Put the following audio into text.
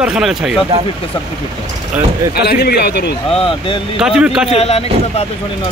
कारखाना के चाहिए। शक्तिपीठ के, शक्तिपीठ के। कथी में गिरावत रोज? हाँ, दिल्ली। कथी में? लाने की तो बातें छोड़ी।